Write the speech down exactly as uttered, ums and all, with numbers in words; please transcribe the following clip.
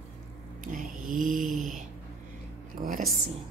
Aí, agora sim.